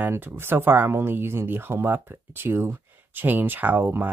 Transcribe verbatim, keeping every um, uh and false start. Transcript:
And so far I'm only using the home up to change how my